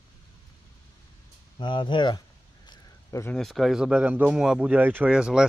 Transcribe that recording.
Nádhera. Takže dneska ju zoberiem domu a bude aj čo jesť v lese.